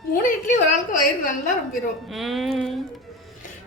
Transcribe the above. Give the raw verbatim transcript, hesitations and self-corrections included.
மூணு இட்லி ஒரு ஆளுக்கு வயிறு நல்லா ரொம்பிரும். ம்.